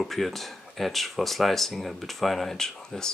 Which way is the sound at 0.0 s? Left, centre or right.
Centre.